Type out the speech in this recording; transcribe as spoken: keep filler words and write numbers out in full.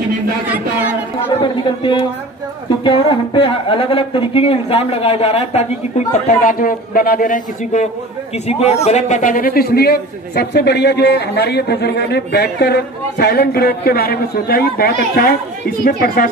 निंदा करता हूँ। पर निकलते हैं तो क्या हो रहा है, हम पे अलग अलग तरीके के इल्जाम लगाए जा रहा है ताकि कि कोई पत्थरबाज बना दे रहे हैं, किसी को किसी को गलत बता दे रहे हैं। तो इसलिए सबसे बढ़िया जो हमारे ये बुजुर्गों ने बैठकर साइलेंट विरोध के बारे में सोचा, ये बहुत अच्छा है। इसमें प्रशासन।